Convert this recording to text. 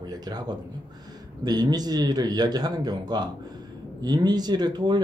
얘기를 하거든요. 근데 이미지를 이야기하는 경우가 이미지를 떠올려.